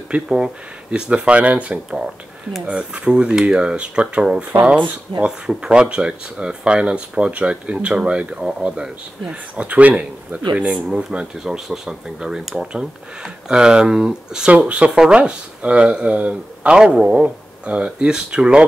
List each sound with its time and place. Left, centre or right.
0.1 s speech: centre
5.2 s speech: centre
10.5 s speech: centre